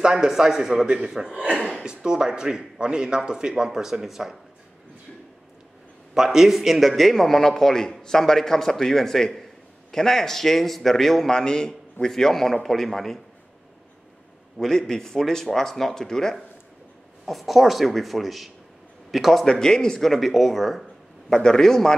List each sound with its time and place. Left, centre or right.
0.0 s speech: centre
6.1 s a man's voice: centre
14.6 s a man's voice: centre
17.3 s speech: centre
19.4 s speech: centre
21.3 s a man's voice: centre